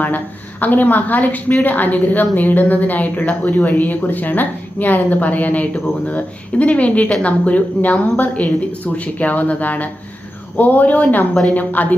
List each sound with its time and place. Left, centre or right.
0.6 s a woman's voice: left